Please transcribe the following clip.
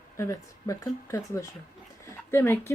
Evet, bakın katılaşıyor. Demek ki